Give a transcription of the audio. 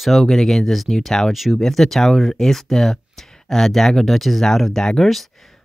So good against this new tower troop. If the Dagger Duchess is out of daggers,